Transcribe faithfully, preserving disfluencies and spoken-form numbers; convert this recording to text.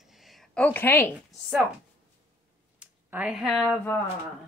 Okay, so I have uh,